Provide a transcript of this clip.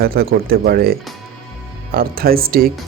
সহায়তা করতে পারে। আর্থ্রাইটিক।